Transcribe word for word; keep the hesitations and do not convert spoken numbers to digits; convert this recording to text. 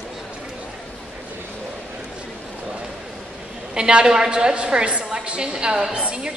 And now to our judge for a selection of senior.